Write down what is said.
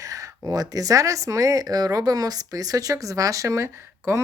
От, і зараз ми робимо списочок з вашими коментарями.